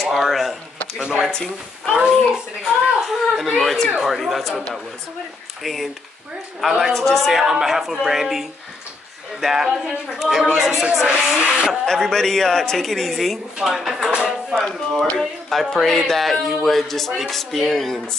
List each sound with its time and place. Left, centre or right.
0.0 s a woman's voice: centre
0.9 s speech: centre
2.6 s a woman's voice: centre
11.8 s a woman's voice: centre
15.1 s a woman's voice: centre